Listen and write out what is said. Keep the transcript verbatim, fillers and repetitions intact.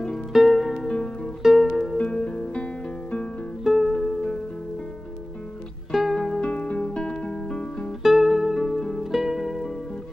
(no speech)